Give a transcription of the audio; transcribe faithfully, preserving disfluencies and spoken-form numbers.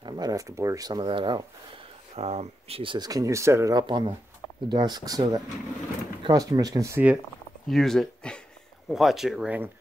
I might have to blur some of that out. Um, she says, can you set it up on the, the desk so that customers can see it, use it, watch it ring.